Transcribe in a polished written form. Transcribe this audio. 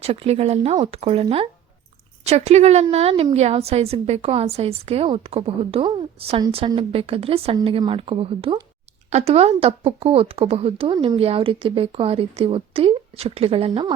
ಚಕ್ಲಿಗಳನ್ನು ಒತ್ಕೊಳ್ಳೋಣ. ಚಕ್ಲಿಗಳನ್ನು ನಿಮ್ಗೆ ಯಾವ ಸೈಜಿಗೆ ಬೇಕೋ ಆ ಸೈಜ್ಗೆ ಒತ್ಕೋಬಹುದು. ಸಣ್ಣ ಸಣ್ಣಗೆ ಬೇಕಾದರೆ ಸಣ್ಣಗೆ ಮಾಡ್ಕೋಬಹುದು, ಅಥವಾ ದಪ್ಪಕ್ಕೂ ಒತ್ಕೋಬಹುದು. ನಿಮ್ಗೆ ಯಾವ ರೀತಿ ಬೇಕೋ ಆ ರೀತಿ ಒತ್ತಿ ಚಕ್ಲಿಗಳನ್ನು.